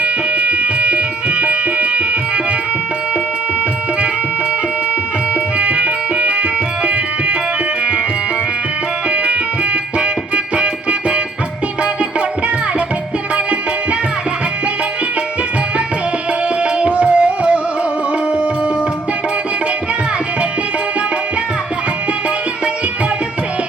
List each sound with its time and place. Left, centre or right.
0.0 s music: right
5.3 s music: right
9.0 s music: right
16.7 s music: right